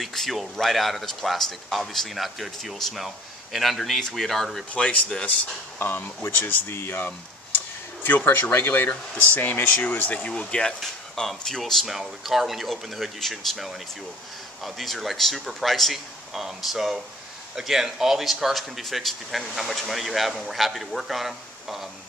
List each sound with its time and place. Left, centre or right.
0.0 s speech: centre
5.1 s speech: left
5.8 s speech: left; by 21.8 s centre